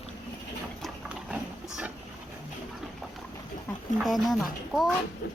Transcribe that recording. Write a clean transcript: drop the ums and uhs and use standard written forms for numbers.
그렇지. 아픈 데는 없고.